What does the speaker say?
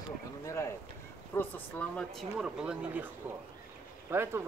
Он умирает. Просто сломать Тимура было нелегко. Поэтому.